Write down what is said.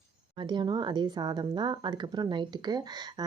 மத்தியானம் அதே சாதம் தான். அதுக்கப்புறம் நைட்டுக்கு.